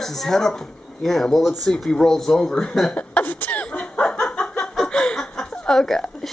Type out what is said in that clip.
His head up. Yeah, well, let's see if he rolls over. Oh gosh.